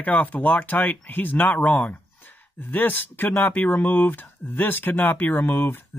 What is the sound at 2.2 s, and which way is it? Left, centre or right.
Speech, left.